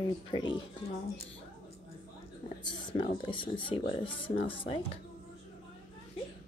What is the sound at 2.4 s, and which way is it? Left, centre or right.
A woman's voice, left.